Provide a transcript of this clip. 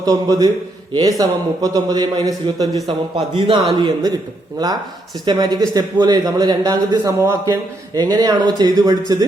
39, A സമം 39 minus 25 സമം 14 എന്ന് കിട്ടും. നിങ്ങൾ ആ സിസ്റ്റമാറ്റിക് സ്റ്റെപ്പ് പോലെ നമ്മൾ രണ്ടാം കൃതി സമവാക്യം എങ്ങനെയാണോ ചെയ്തു പഠിച്ചത്.